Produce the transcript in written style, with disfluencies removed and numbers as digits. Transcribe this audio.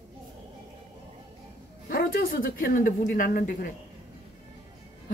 바로 저기서 저렇게 했는데 불이 났는데 그래.